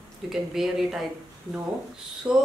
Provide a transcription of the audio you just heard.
You can wear it, I know. So